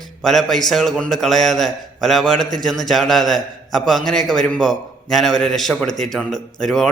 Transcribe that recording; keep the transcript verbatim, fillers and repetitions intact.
പല പൈസകൾ കൊണ്ട് കളയാതെ, പല അപകടത്തിൽ ചെന്ന് ചാടാതെ. അപ്പോൾ അങ്ങനെയൊക്കെ വരുമ്പോൾ ഞാൻ അവരെ രക്ഷപ്പെടുത്തിയിട്ടുണ്ട് ഒരുപാട്.